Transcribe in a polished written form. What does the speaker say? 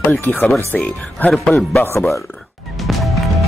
पल की खबर से हर पल बाखबर।